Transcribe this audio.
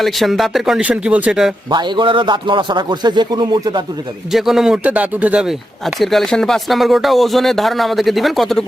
Collection, দাঁতের condition কি বলছে এটা? ভাই, এগুলোরও দাঁত নড়াচড়া করছে, যে কোনো মুহূর্তে দাঁত উঠে যাবে। যে কোনো মুহূর্তে দাঁত উঠে যাবে। আজকের কালেকশন 5 নম্বর গরুটা ওজনের ধারণা আমাদেরকে দিবেন কতটুকু?